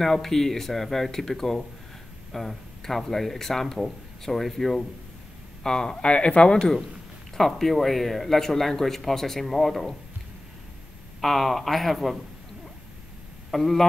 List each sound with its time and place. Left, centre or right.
0.0 s speech: centre
5.6 s speech: centre
7.3 s speech: centre
11.1 s speech: centre
13.5 s speech: centre